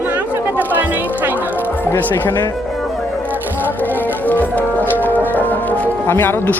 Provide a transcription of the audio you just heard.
মাংস খেতে পায় না, খাই না। বেশ, এখানে আমি আরো 200।